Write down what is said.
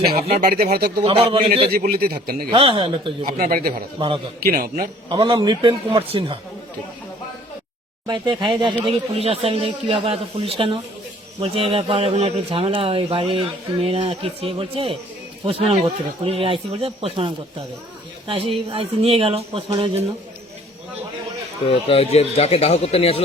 আপনার বাড়িতে ভাড়া থাকতো বলতে আপনিও আমার বাড়িতে- নেতাজি পল্লীতেই থাকতেন নাকি? হ্যাঁ, নেতাজি। আপনার বাড়িতে ভাড়া থাকতেন? ভাড়া থাকতেন। কি নাম আপনার? আমার নাম নৃপেন কুমার সিনহা। বাড়িতে খাইয়ে দিয়ে আসে দেখি পুলিশ আসছে। আমি দেখি কী ব্যাপার, এত পুলিশ কেন? বলছে এই ব্যাপার মানে একটু ঝামেলা, ওই বাড়ির মেয়েরা কি চেয়ে বলছে পোস্টমর্টম করতে হবে। পুলিশ আইসি বলছে পোস্টমর্টম করতে হবে। তাই আইসি নিয়ে গেল পোস্টমর্টমের জন্য। তো যাকে দাহ করতে নিয়ে আসলো।